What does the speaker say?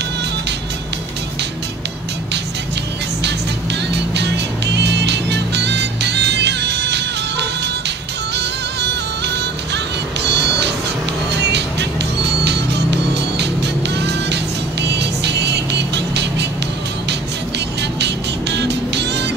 (no speech)